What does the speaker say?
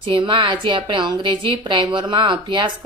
જેમાં આજે આપણે અંગ્રેજી પ્રાઇમરમાં અભ્યાસ.